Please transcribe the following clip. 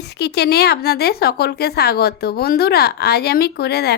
কিচেনে আপনাদের সকলকে স্বাগত। বন্ধুরা, আজ আমি করে।